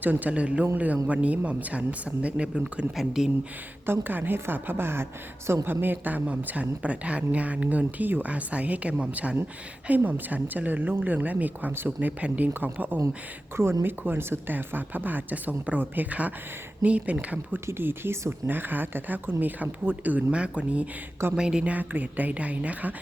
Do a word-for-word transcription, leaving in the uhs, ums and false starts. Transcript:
จนเจริญรุ่งเรืองวันนี้หม่อมฉันสำนึกในบุญคุณแผ่นดิน ต้องการให้ฝ่าพระบาท ทรงพระเมตตาหม่อมฉันประทานงานเงินที่อยู่อาศัยให้แก่หม่อมฉัน ให้หม่อมฉันเจริญรุ่งเรืองและมีความสุขในแผ่นดินของพระองค์ ควรไม่ควรสุดแต่ฝ่าพระบาทจะทรงโปรดเพคะ นี่เป็นคำพูดที่ดีที่สุดนะคะ แต่ถ้าคุณมีคำพูดอื่นมากกว่านี้ ก็ไม่ได้น่าเกลียดใด ๆนะคะ